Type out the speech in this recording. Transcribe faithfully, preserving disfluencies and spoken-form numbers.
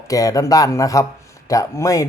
แก่ด้านๆนะครับ จะไม่